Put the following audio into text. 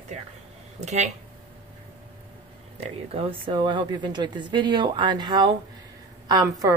There. Okay. There you go. So I hope you've enjoyed this video on how for